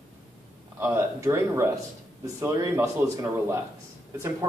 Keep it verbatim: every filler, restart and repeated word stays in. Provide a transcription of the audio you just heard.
Uh, during rest, the ciliary muscle is going to relax. It's important.